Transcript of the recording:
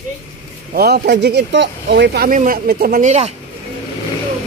Oh, Project 8 po. Uwi pa kami Metro Manila.